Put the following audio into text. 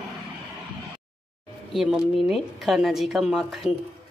ये मम्मी ने कान्हा जी का माखन।